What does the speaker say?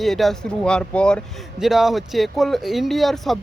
এটা শুরু হওয়ার পর, যেটা হচ্ছে ইন্ডিয়ার সব।